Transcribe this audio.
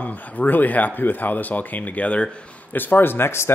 I'm really happy with how this all came together. As far as next steps,